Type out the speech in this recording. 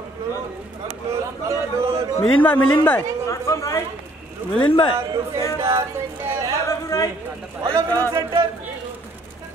Milind भाई, मिलिंद भाई, मिलिंद भाई। All of you center.